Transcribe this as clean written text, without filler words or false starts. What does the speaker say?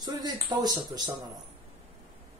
それで倒したとしたなら。